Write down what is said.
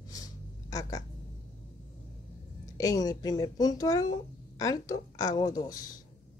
Acá. En el primer punto alto hago 2.